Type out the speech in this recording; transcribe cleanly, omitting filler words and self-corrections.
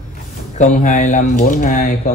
02542.